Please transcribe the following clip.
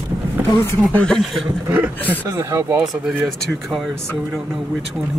Close the window. It doesn't help also that he has two cars, so we don't know which one he